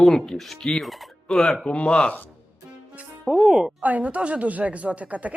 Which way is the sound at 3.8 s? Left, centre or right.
Right.